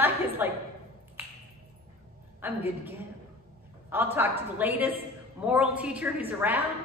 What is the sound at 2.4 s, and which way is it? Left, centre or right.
Speech, centre.